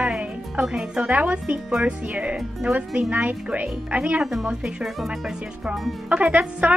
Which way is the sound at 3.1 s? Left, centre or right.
Right.